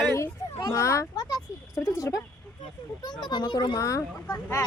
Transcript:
মা ছবি তুলছিস রূপা? ক্ষমা করো মা।